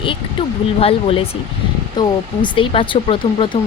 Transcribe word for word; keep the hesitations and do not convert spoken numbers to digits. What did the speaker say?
একটু ভুলভাল বলেছি, তো বুঝতেই পারছো প্রথম প্রথম।